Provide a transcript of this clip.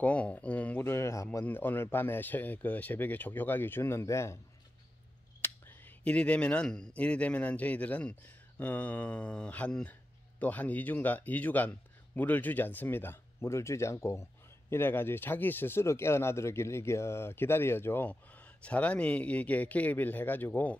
물을 한번 오늘 밤에 새벽에 촉촉하게 줬는데, 이리 되면은 저희들은 또 한 2주간 물을 주지 않습니다. 물을 주지 않고 이래가지고 자기 스스로 깨어나도록 기다려야죠. 사람이 이게 개입을 해가지고.